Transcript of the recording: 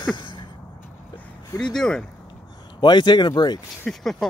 What are you doing? Why are you taking a break? Come on.